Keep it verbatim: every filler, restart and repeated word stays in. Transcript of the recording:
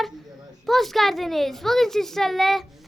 Hoş geldiniz. Bugün sizlerle.